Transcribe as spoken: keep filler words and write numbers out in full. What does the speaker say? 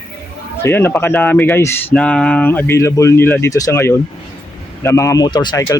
So yan, napakadami guys ng available nila dito sa ngayon na mga motorcycle.